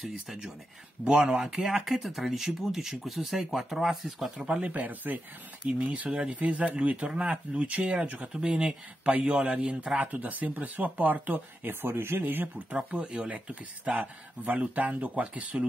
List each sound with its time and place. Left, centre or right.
0.0 s speech: centre
4.6 s speech: right
5.6 s speech: right
6.1 s speech: right
6.4 s speech: right
7.7 s speech: right
8.3 s speech: right
9.9 s speech: right
11.8 s speech: right
13.0 s speech: right
13.3 s speech: right